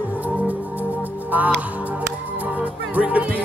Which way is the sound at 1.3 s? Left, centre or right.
Right.